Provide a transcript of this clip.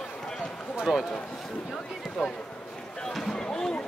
들어갔죠.